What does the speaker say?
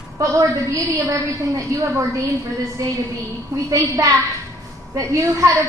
But Lord, the beauty of everything that you have ordained for this day to be, we think back that you had a